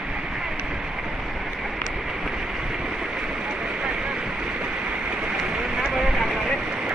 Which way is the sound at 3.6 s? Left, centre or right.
Centre.